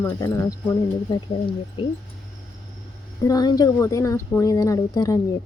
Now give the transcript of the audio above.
నా స్పూన్ ఎందుకు పెట్టలేదని చెప్పి. రాయించకపోతే నా స్పూన్ ఏదైనా అడుగుతారని చెప్పి.